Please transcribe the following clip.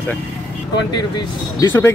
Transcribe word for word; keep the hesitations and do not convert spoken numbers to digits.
Twenty rupees. बीस रुपए।